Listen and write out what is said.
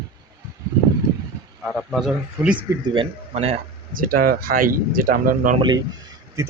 আর আপনারা যখন full speed দিবেন, মানে যেটা হাই, যেটা আমরা নর্মালি দিতে।